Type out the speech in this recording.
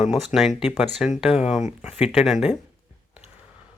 Almost 90% fitted అండి.